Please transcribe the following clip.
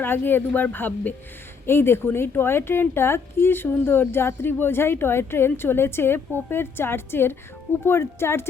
আগে দুবার ভাববে। এই দেখুন, এই টয় ট্রেনটা কি সুন্দর, যাত্রী বোঝাই টয় ট্রেন চলেছে পোপের চার্চের উপর, চার্চের।